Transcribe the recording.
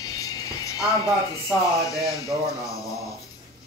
I'm about to saw a damn doorknob off.